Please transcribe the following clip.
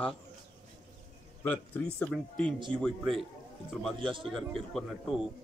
317 GO ఇప్పుడే ఇద్దరు మధుయాష్కి గారు పేర్కొన్నట్టు.